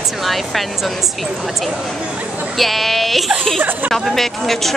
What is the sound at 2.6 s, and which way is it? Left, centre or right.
Speech, centre.